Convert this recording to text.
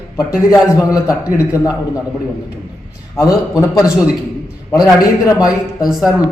പട്ടികജാതി വിഭാഗങ്ങളെ തട്ടിയെടുക്കുന്ന ഒരു നടപടി വന്നിട്ടുണ്ട്. അത് പുനഃപരിശോധിക്കുകയും വളരെ അടിയന്തരമായി തഹസിൽദാർ.